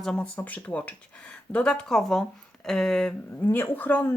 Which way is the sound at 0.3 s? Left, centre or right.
Left.